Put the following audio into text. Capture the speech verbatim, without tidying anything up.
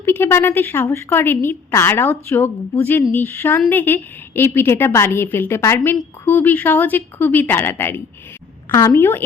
পিঠে বানাতে সাহস করেননি, তারাও চোখ বুজে নিঃসন্দেহে এই পিঠেটা বানিয়ে ফেলতে পারবেন খুবই সহজে, খুবই তাড়াতাড়ি। আমিও।